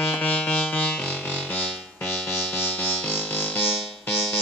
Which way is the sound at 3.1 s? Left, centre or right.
Left.